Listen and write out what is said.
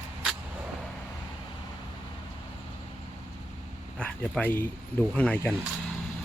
อ่ะเดี๋ยวไปดูข้างในกัน